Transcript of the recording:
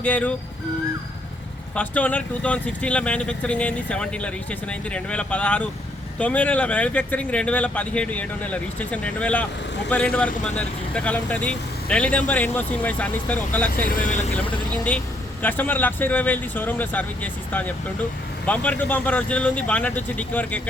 Gear, first owner. 2016లో manufacturing అయింది, 17లో registration అయింది. 2016 9 నెలల మ్యానుఫ్యాక్చరింగ్, 2017 7 నెలల రిజిస్ట్రేషన్, 2032 వరకు మన దగ్గర జీవితకాలం ఉంటుంది. ఢిల్లీ number, NOC invoice అన్ని ఇస్తారు. 1,20,000 కిలోమీటర్ తిరిగింది. కస్టమర్ 1,20,000 షోరూంలో సర్వీస్ చేసి ఇస్తా అని చెప్తుండు. Bumper to bumper original ఉంది. బానట్ నుంచి డిక్కి వరకు ఎక్కడ.